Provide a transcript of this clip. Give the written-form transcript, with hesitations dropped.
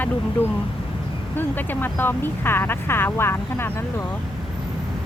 ดุมๆ ผึ้งก็จะมาตอมที่ขานะขาหวานขนาดนั้นเหรอ?